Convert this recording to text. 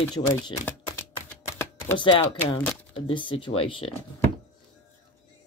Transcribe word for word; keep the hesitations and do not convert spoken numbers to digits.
Situation. What's the outcome of this situation?